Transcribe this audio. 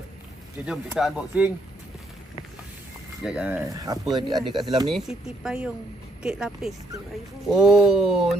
Okay, jom kita unboxing. Ya, apa ada kat dalam ni? Siti Payung kek lapis tu. Oh,